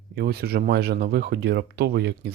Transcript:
І ось уже майже на виході раптово, як ні.